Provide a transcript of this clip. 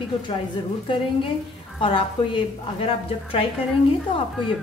को ट्राई ज़रूर करेंगे और आपको ये, अगर आप जब ट्राई करेंगे तो आपको ये।